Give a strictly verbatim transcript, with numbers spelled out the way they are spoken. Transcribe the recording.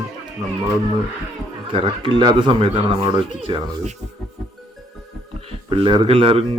നമ്മളൊന്ന് തിരക്കില്ലാത്ത സമയത്താണ് നമ്മളവിടെ എത്തിച്ചേർന്നത്. പിള്ളേർക്ക് എല്ലാവർക്കും.